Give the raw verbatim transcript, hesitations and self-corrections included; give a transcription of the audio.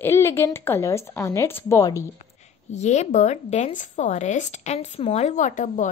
Elegant colors on its body. ये bird dense forest and small water body.